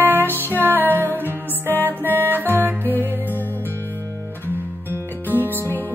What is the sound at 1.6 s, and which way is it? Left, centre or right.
Music, left.